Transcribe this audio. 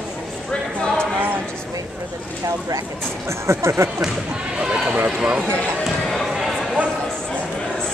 Home tomorrow and just wait for the decal brackets to come out. Are they coming out tomorrow? Yeah.